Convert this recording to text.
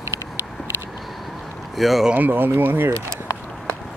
Yo, I'm the only one here.